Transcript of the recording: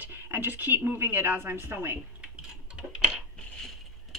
and just keep moving it as I'm sewing.